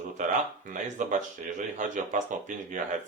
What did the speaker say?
Routera. No i zobaczcie, jeżeli chodzi o pasmo 5 GHz,